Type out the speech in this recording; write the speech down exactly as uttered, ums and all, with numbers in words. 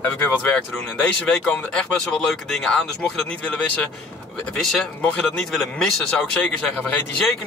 Heb ik weer wat werk te doen. En deze week komen er echt best wel wat leuke dingen aan. Dus mocht je dat niet willen wissen, wissen, mocht je dat niet willen missen, zou ik zeker zeggen, vergeet die zeker